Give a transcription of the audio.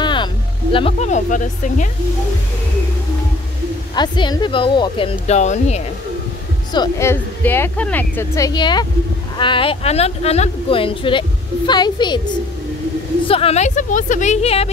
Let me come over this thing here. I see people walking down here. So is there connected to here? I'm not going through the 5 feet. So am I supposed to be here?